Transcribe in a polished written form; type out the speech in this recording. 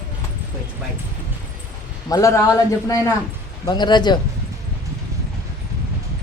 Bye. మళ్ళీ రావాలని చెప్పిన ఆయన బంగారాజు.